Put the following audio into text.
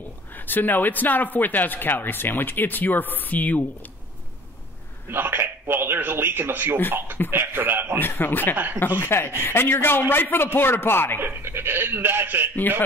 So no, it's not a 4,000 calorie sandwich. It's your fuel. Okay. Well, there's a leak in the fuel pump after that one. Okay. And you're going right for the porta potty. That's it. No.